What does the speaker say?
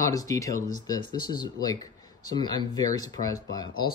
Not as detailed as this. This is like something I'm very surprised by. Also,